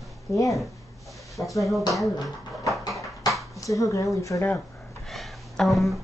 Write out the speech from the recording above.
Yeah, that's my whole gallery. That's my whole gallery for now.